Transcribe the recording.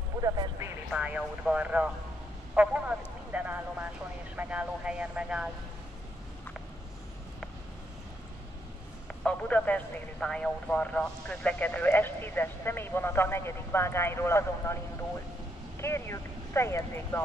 Budapest déli pályaudvarra. A vonat minden állomáson és megállóhelyen megáll. A Budapest déli pályaudvarra közlekedő S10-es személyvonat a negyedik vágányról azonnal indul. Kérjük, fejezzék be.